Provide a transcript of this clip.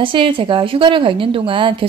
사실 제가 휴가를 가 있는 동안 계속